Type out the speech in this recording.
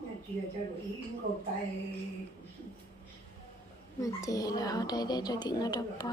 No ces lawv ho dai dej rau tim no rau pog.